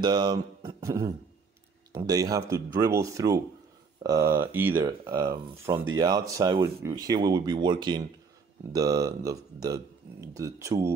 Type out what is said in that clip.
They have to dribble through either from the outside. Here we will be working the two.